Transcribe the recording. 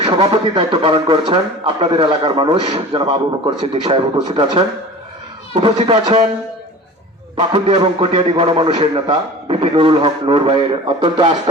সভাপতির দায়িত্ব পালন করছেন আপনাদের এলাকার মানুষ জনাব আবু বকর সিদ্দিক সাহেব উপস্থিত আছেন। উপস্থিত আছেন পাকুন্দিয়া এবং কটিয়াদি গণমানুষের নেতা বিপি নুরুল হক নূর ভাইয়ের অত্যন্ত আস্থা।